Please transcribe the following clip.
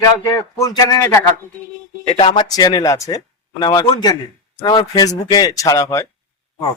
এটা হচ্ছে কোন চ্যানেলে দেখাবে? এটা আমার চ্যানেল আছে, মানে আমার কোন চ্যানেল? আমার ফেসবুকে ছাড়া হয়। ও।